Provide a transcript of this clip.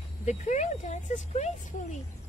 The girl dances gracefully.